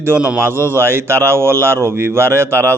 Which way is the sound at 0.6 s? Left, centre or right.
Right.